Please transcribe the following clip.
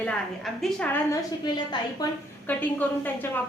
आहे. अगदी शाळा न शिकलेल्या ताई पण कटिंग करून त्यांच्या.